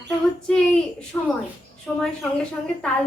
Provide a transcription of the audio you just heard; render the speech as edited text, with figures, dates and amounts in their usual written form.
একটা হচ্ছে এই সময়ের সঙ্গে সঙ্গে তাল।